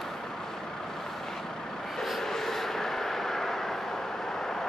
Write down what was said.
(no speech)